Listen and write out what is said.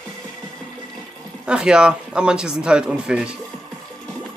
Ach ja, aber manche sind halt unfähig.